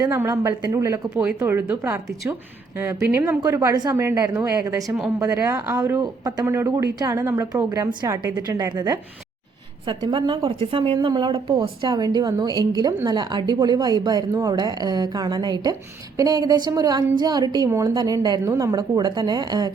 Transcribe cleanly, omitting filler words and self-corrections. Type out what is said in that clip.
നമ്മൾ അമ്പലത്തിന്റെ ഉള്ളിലൊക്കെ പോയി തൊഴുതു പ്രാർത്ഥിച്ചു. പിന്നെയും നമുക്ക് ഒരുപാട് സമയം ഉണ്ടായിരുന്നു. ഏകദേശം 9:30 ആ ഒരു 10 മണിയോട് കൂടിയിട്ടാണ് നമ്മൾ പ്രോഗ്രാം സ്റ്റാർട്ട് ചെയ്തിട്ടുണ്ടായിരുന്നത്. സത്യം പറഞ്ഞാൽ കുറച്ച് സമയം നമ്മളവിടെ പോസ്റ്റ് ആവേണ്ടി വന്നു. എങ്കിലും നല്ല അടിപൊളി വൈബായിരുന്നു അവിടെ കാണാനായിട്ട്. പിന്നെ ഏകദേശം ഒരു 5-6 ടീമോളം തന്നെ ഉണ്ടായിരുന്നു നമ്മുടെ കൂടെ തന്നെ.